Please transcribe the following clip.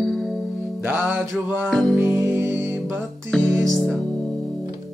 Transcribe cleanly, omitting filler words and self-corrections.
Da Giovanni Battista.